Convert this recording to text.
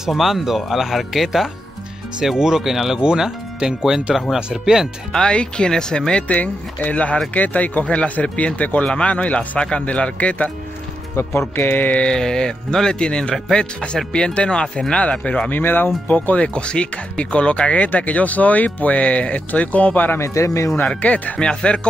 Asomando a las arquetas, seguro que en alguna te encuentras una serpiente. Hay quienes se meten en las arquetas y cogen la serpiente con la mano y la sacan de la arqueta, pues porque no le tienen respeto. La serpiente no hace nada, pero a mí me da un poco de cosica. Y con lo cagueta que yo soy, pues estoy como para meterme en una arqueta. Me acerco.